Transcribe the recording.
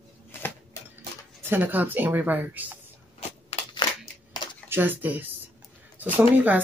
Ten of Cups in reverse. Justice. So some of you guys